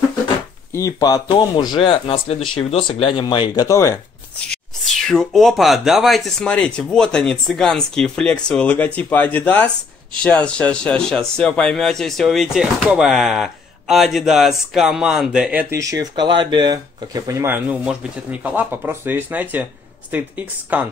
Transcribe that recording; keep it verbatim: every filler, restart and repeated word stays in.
И потом уже на следующие видосы глянем мои. Готовы? Опа, давайте смотреть. Вот они, цыганские флексовые логотипы Adidas. Сейчас, сейчас, сейчас, сейчас, все поймете, все увидите. Хоба! Adidas команда. Это еще и в коллабе, как я понимаю, ну, может быть, это не коллаб, а просто есть, знаете, стоит X.